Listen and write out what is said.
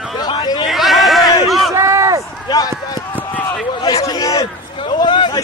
Reset! Yeah. Nice, Keenan.